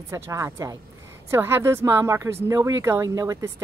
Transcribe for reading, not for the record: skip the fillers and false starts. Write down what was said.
It's such a hot day. So have those mile markers, know where you're going, know what this